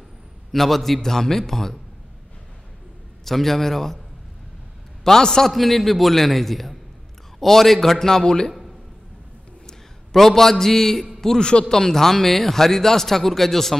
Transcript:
नवद्वीप धाम में पहुंच। समझा मेरा बात? 5-7 मिनट भी बोलने नहीं दिया। और एक घटना बोले, प्रभुपाद जी पुरुषोत्तम धाम में हरिदास ठाकुर का जो